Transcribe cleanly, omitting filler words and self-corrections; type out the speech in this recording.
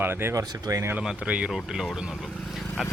വളരെ കുറച്ച് ട്രെയിനുകൾ മാത്രമേ ഈ റൂട്ടിൽ ഓടുന്നുള്ളൂ.